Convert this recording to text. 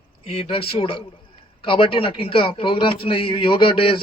ఈ డ్రగ్స్ కూడా. కాబట్టి నాకు ఇంకా ప్రోగ్రామ్స్ ఉన్నాయి, యోగా డే.